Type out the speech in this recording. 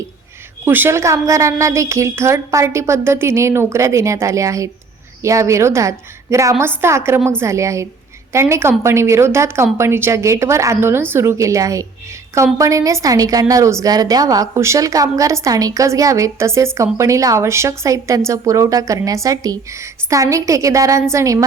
कुशल कामगारांना देखील third party पद्धतीने नोकऱ्या देण्यात आल्या आहेत. या विरोधात ग्रामस्थ आक्रमक झाले आहेत. त्यांनी कंपनीविरोधात कंपनीच्या गेटवर आंदोलन सुरू केले आहे. कंपनीने स्थानिकांना रोजगार द्यावा, कुशल कामगार स्थानिकच घ्यावेत, तसेच कंपनीला आवश्यक साहित्यांचा पुरवठा करण्यासाठी स्थानिक ठेकेदारांचा नेमणूक.